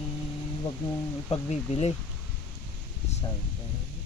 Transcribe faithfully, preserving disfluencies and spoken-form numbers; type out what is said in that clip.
Huwag mo ipagbibili. Sabi ko.